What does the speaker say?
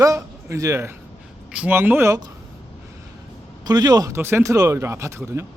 이제 중앙로역 푸르지오 더 센트럴이라는 아파트거든요.